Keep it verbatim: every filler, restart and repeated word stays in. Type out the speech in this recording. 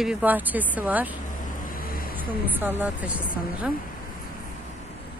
Bir bahçesi var. Şu musalla taşı sanırım.